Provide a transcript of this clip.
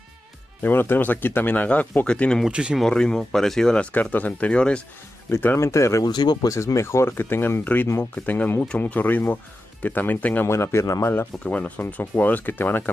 Y bueno, tenemos aquí también a Gakpo, que tiene muchísimo ritmo, parecido a las cartas anteriores. Literalmente de revulsivo, pues es mejor que tengan ritmo, que tengan mucho, mucho ritmo, que también tengan buena pierna mala, porque bueno, son jugadores que te van a cambiar.